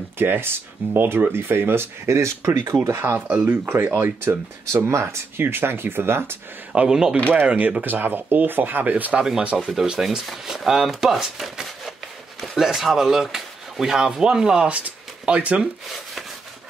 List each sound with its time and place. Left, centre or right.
0.2 s speech: right
3.2 s speech: right
3.6 s speech: right
5.4 s speech: right
6.7 s speech: centre
7.3 s speech: right
9.7 s speech: centre